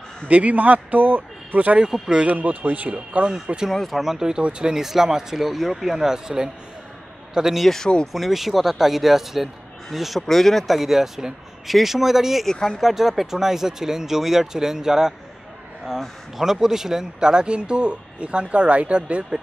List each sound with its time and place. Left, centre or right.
0.3 s speech: right
1.9 s speech: right
2.2 s speech: right
2.9 s speech: right
3.7 s speech: centre
4.0 s speech: centre
4.4 s speech: right
4.7 s speech: centre
7.6 s speech: centre
8.1 s speech: centre
12.4 s speech: centre
12.8 s speech: centre
16.4 s speech: centre; by 19.2 s right